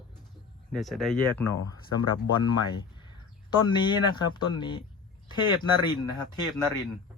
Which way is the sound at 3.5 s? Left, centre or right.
Centre.